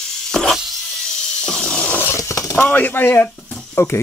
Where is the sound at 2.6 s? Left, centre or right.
Left.